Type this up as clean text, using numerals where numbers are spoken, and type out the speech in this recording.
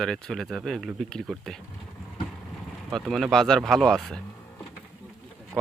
বাজারে চলে যাবে এগুলো বিক্রি করতে। বর্তমানে বাজার ভালো আছে।